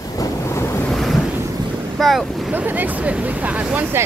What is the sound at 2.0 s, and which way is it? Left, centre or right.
Speech, centre.